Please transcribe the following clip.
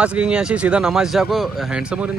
नमाज गई ऐसी सीधा नमाज जाको हैंडसम।